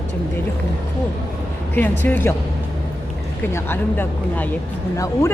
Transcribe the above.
좀 내려놓고 그냥 즐겨. 그냥 아름답구나 예쁘구나. 오래.